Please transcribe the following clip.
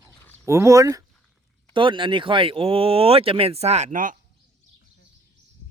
โอ้ยบุญ ต้นอันนี้ค่อย โอ้ย จะแม่นซาดเนาะ